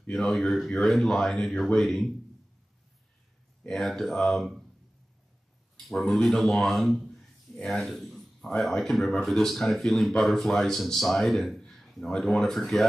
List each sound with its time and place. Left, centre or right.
0.1 s speech: centre
3.6 s speech: centre
5.8 s a man's voice: centre